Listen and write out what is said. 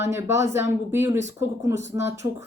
Yani bazen bu Beaulis koku konusunda çok